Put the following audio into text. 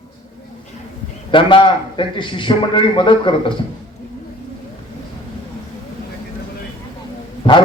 त्यांना त्यांची शिष्यमंडळी मदत करत असते. फार.